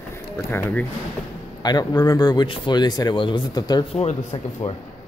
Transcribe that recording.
We're kind of hungry. I don't remember which floor they said it was. Was it the third floor or the second floor?